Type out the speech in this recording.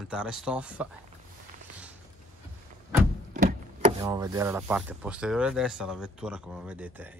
Stoffa. Andiamo a vedere la parte posteriore destra. La vettura, come vedete, è